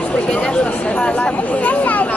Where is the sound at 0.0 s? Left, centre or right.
Left.